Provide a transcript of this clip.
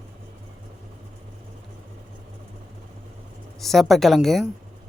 சேப்பக்கிழங்கு.